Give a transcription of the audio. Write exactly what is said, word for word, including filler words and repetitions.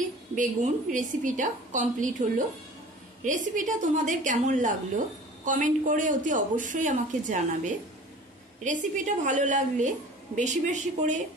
বেগুন রেসিপিটা কমপ্লিট হলো। রেসিপিটা তোমাদের কেমন লাগলো কমেন্ট করে অতি অবশ্যই আমাকে জানাবে। রেসিপিটা ভালো লাগলে বেশি বেশি করে।